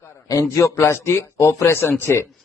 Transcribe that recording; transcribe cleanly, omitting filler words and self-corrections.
Angioplasty operation છે.